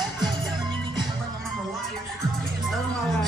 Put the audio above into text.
Oh my God.